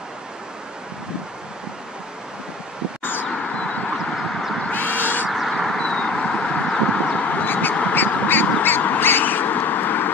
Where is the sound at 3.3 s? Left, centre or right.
Left.